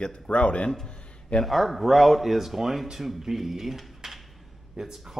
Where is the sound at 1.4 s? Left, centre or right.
Centre.